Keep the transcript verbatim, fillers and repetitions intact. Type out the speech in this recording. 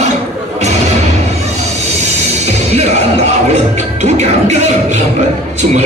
இல்லடா, நான் அவளை தூக்கி அங்கதான் சும்மா.